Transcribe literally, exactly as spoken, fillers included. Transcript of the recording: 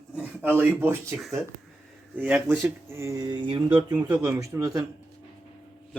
Alayı boş çıktı. Yaklaşık yirmi dört yumurta koymuştum. Zaten.